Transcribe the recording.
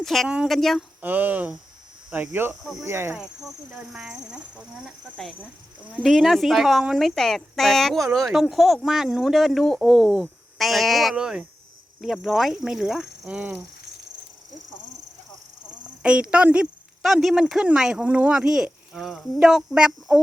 แฉ่งกันเดียว เออ แตกเยอะ โคกนั้น แย่ ก็แตกโคกที่เดินมาเห็นไหมตรงนั้นน่ะก็แตกนะตรงนั้น ดีนะสีทองมันไม่แตก แตก ทั่วเลย ตรงโคกมาหนูเดินดู โอ้แต แตกทั่ว ก เลย เรียบร้อยไม่เหลือ อืม เอ้ยของ ไอ้ต้นที่มันขึ้นใหม่ของหนูอะพี่ เออ ดกแบบโอ้